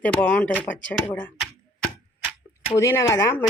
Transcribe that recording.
బాగుంటుంది పచ్చడి కూడా. పుదీనా కదా.